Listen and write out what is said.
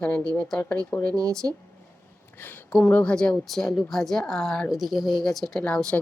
এখানে ডিমের তরকারি করে নিয়েছি, কুমড়ো ভাজা, উচ্ছে আলু ভাজা, আর ওদিকে হয়ে গেছে একটা লাউ শাক।